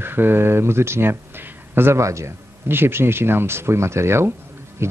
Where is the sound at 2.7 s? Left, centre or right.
Right.